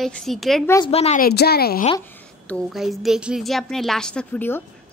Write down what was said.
एक secret base बनाने जा रहे हैं। तो गाइस देख लीजिए अपने लास्ट तक वीडियो।